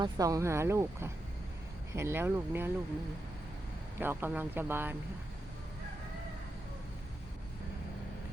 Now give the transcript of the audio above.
มาส่องหาลูกค่ะ เห็นแล้วลูกเนี้ยลูกหนึ่ง ดอกกำลังจะบานค่ะ